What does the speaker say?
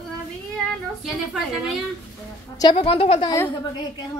Todavía no. ¿Quiénes faltan allá? Chepe, ¿cuántos faltan allá? No sé por qué se quedó.